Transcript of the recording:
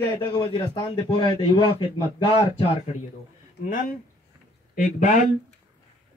دغه وزیرستان د پوره د یوه خدمتګار چار کړی دو. نن اقبال.